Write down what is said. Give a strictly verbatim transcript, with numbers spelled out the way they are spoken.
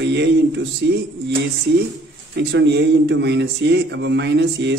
A into C A C. Next one, A into minus A, அப்போ minus A.